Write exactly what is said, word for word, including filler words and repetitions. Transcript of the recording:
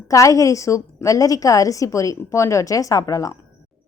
காய்கறி சூப், வெள்ளரிக்காய் அரிசி பொரி போன்றவற்றை சாப்பிடலாம்.